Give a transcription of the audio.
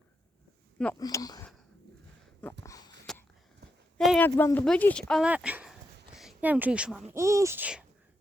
No. No. Nie wiem, jak wam to powiedzieć, ale nie wiem, czy już mam iść.